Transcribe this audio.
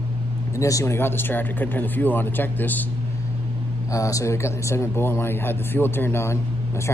Initially, when I got this tractor, I couldn't turn the fuel on to check this. So I got the sediment bowl, and when I had the fuel turned on, I was trying